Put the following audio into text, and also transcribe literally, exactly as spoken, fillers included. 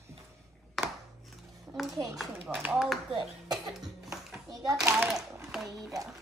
OK，全部 all good。而家擺入去呢度。